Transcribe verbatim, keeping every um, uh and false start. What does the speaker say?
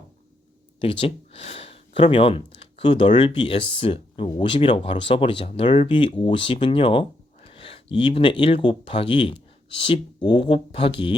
되겠지? 그러면 그 넓이 S 오십이라고 바로 써버리자. 넓이 오십은요, 이분의 일 곱하기 십오 곱하기.